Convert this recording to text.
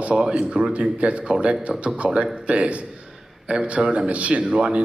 Also including gas collector to collect gas after the machine running.